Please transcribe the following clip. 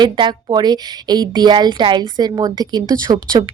দাগ পড়ে, এই দেয়াল টাইলসের মধ্যে কিন্তু ছোপ ছোপ।